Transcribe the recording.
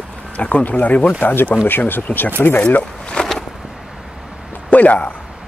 A controllare il voltaggio quando scende sotto un certo livello. Voilà!